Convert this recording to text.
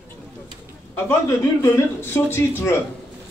Avant de lui donner ce titre,